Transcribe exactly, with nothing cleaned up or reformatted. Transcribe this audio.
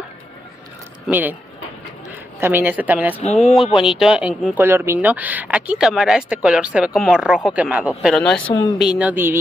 Miren, también este también es muy bonito en un color vino. Aquí en cámara este color se ve como rojo quemado, pero no, es un vino divino.